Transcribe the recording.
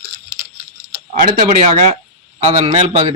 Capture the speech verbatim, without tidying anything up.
அடுத்தபடியாக அதன் மேல் பகுதி.